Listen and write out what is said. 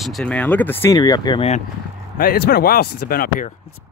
Washington, man. Look at the scenery up here, man. It's been a while since I've been up here. It's